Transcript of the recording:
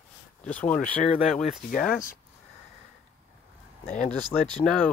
Just wanted to share that with you guys and just let you know.